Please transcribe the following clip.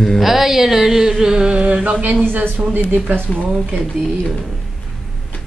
Ah, il y a l'organisation des déplacements, cadet.